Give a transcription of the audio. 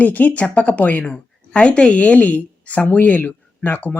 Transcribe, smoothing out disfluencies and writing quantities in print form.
ఏలీకి చెప్పకపోయెను. అయితే ఏలీ, సమూయేలు, నా కుమారుడా.